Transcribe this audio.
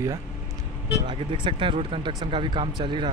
दिया। और आगे देख सकते हैं रोड कंस्ट्रक्शन का भी काम चल ही रहा।